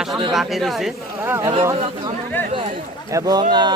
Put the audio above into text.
আসলে বাকি রয়েছে এবং।